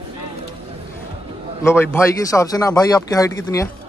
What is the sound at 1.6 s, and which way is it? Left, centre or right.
Speech, centre.